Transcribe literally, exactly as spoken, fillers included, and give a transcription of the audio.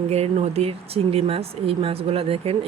নদীর চিংড়ি মাছ, এই মাছগুলো দেখেন।